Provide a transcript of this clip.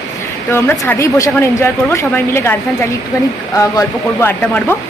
তো আমরা ছাদেই বসে এখন এনজয় করবো, সবাই মিলে গান ফান চালিয়ে একটুখানি গল্প করবো, আড্ডা মারবো।